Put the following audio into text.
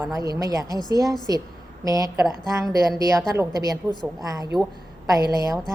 น้อยเองไม่อยากให้เสียสิทธิ์แม้กระทั่งเดือนเดียว ถ้าลงทะเบียนผู้สูงอายุไปแล้ว